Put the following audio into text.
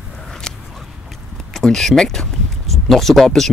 Und schmeckt noch sogar ein bisschen.